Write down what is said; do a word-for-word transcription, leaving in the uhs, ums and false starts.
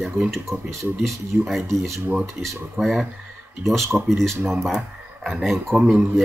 You are going to copy. So this U I D is what is required. You just copy this number and then come in here.